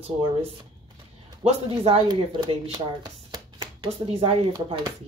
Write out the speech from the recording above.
Taurus. What's the desire here for the baby sharks? What's the desire here for Pisces?